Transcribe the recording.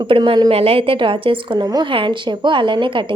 ఇప్పుడు మనం ఎలా అయితే డ్రా చేసుకున్నామో హ్యాండ్ షేప్ అలానే కటింగ్.